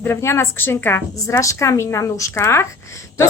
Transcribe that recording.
Drewniana skrzynka z raszkami na nóżkach. To